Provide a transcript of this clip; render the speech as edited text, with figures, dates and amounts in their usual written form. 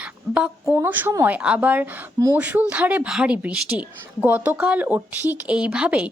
বা কোনো সময় আবার মুষলধারে ভারী বৃষ্টি। গতকাল ও ঠিক এইভাবেই।